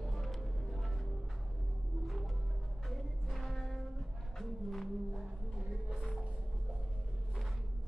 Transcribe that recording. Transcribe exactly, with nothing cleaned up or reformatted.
Anytime he goes away.